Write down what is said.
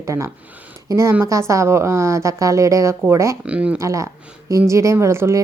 കിട്ടണം. ഇനി നമുക്ക് ആ തക്കാളിയുടെയൊക്കെ കൂടെ, അല്ല, ഇഞ്ചിയുടെയും വെളുത്തുള്ളിയുടെയും.